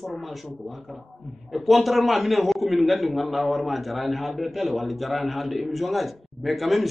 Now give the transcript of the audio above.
Formation ko wakara. Et contrairement minen, holko min gandi ko ganduɗa hoorema jarani haalde e télé walla jarani haalde émission ngaji, mais quand même.